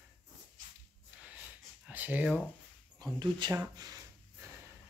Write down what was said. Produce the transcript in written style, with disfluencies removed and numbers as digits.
Aseo con ducha.